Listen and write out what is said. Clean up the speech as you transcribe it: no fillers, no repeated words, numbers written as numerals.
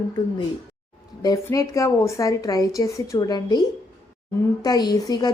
ఉంటుంది. డెఫినెట్గా ఓసారి ట్రై చేసి చూడండి. ఇంత ఈజీగా.